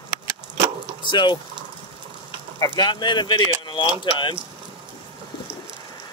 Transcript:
So, I've not made a video in a long time.